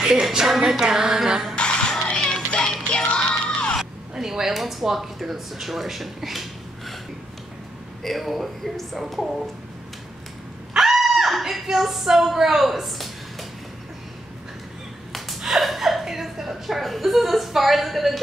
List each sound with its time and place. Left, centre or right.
0.0 s a sound: centre
1.5 s music: left
4.1 s speech: centre
8.0 s a woman's voice: centre
10.7 s a sound: centre
11.6 s a woman's voice: centre
15.4 s a woman's voice: centre